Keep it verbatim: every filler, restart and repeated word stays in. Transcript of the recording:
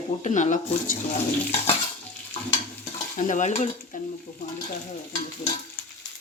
போட்டு நல்லா பொரிச்சுக்கலாம். அந்த வழுவழுப்பு தன்மை போகும், அதுக்காக கொஞ்சம் பொரி.